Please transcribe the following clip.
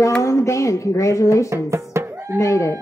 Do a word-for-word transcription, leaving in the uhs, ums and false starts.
All in the band, congratulations. You made it.